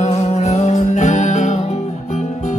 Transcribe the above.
Oh, now.